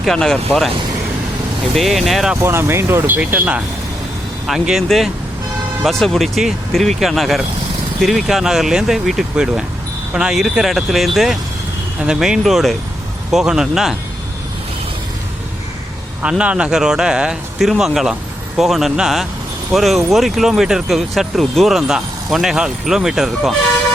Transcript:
நகர் போகிறேன். இப்படியே நேராக போன மெயின் ரோடு போயிட்டேன்னா அங்கேருந்து பஸ்ஸை பிடிச்சி திருவிக்கா நகர், திருவிக்கா நகர்லேருந்து வீட்டுக்கு போயிடுவேன். இப்போ நான் இருக்கிற இடத்துலேருந்து அந்த மெயின் ரோடு போகணுன்னா அண்ணா நகரோட திருமங்கலம் போகணுன்னா ஒரு கிலோமீட்டருக்கு சற்று தூரம்தான், 1.25 கிலோமீட்டர் இருக்கும்.